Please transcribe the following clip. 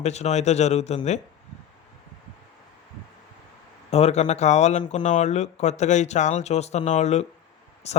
పంపించడం అయితే జరుగుతుంది. ఎవరికన్నా కావాలనుకున్న వాళ్ళు, కొత్తగా ఈ ఛానల్ చూస్తున్న వాళ్ళు.